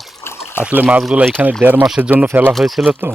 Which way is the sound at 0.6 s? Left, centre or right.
Left.